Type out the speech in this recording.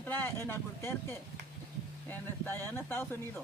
En Albuquerque, allá en Estados Unidos.